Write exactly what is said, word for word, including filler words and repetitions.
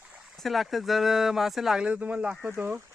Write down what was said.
मासे लागतात, जर मासे लागले तर तुम्हाला दाखवतो.